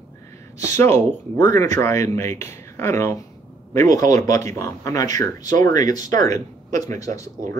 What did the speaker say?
So we're going to try and make, I don't know, maybe we'll call it a Buckybomb. I'm not sure. So we're going to get started. Let's mix us a little.